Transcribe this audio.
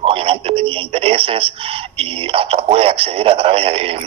Obviamente tenía intereses y hasta puede acceder a través de,